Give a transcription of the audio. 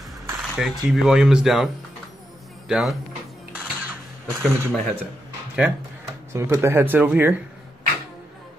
Okay, TV volume is down, down. That's coming through my headset. Okay, so let me put the headset over here.